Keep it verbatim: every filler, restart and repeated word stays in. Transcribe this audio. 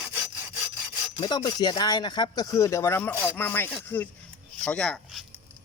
ไม่ต้องไปเสียดายนะครับ ก็คือเดี๋ยวเวลามันออกมาใหม่ก็คือ เขาจะ